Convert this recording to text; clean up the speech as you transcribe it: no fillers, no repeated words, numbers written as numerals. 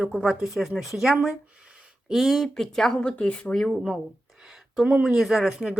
Спілкуватися з носіями і підтягувати свою мову. Тому мені зараз не